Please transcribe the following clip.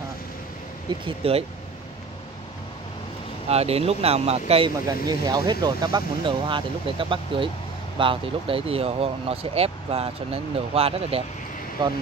Ít khi tưới. Đến lúc nào mà cây mà gần như héo hết rồi, các bác muốn nở hoa thì lúc đấy các bác tưới vào thì lúc đấy thì nó sẽ ép và cho nên nở hoa rất là đẹp. Còn.